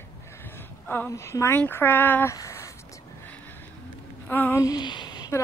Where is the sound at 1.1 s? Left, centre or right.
Left.